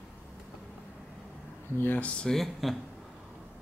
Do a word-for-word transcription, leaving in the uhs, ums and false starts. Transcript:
Yes, see?